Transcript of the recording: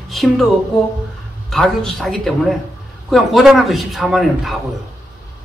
힘도 없고 가격도 싸기 때문에 그냥 고장나도 14만 원이면 다고요.